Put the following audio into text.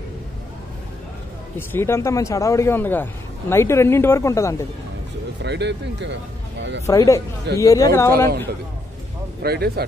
ఈ స్ట్రీట్ అంతా మంచి హడావుడిగా ఉందిగా. నైట్ 2 వరకు ఉంటుంది అంటే ఇది. ఫ్రైడే అయితే ఇంకా బాగా. ఫ్రైడే ఈ ఏరియాకి రావాలంటే ఉంటుంది. ఫ్రైడే.